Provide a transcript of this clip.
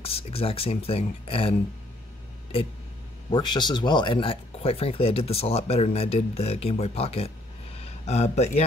Exact same thing, and it works just as well. And quite frankly, I did this a lot better than I did the Game Boy Pocket. But yeah,